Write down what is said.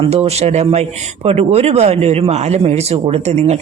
സന്തോഷകരമായി പോയിട്ട് ഒരു പവന്റെ ഒരു മാല മേടിച്ചു കൊടുത്ത് നിങ്ങൾ.